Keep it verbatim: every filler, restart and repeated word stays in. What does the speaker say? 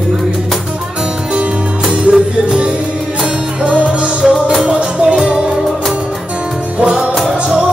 If you need her so much more, why don't